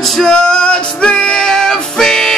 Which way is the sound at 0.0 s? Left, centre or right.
Centre.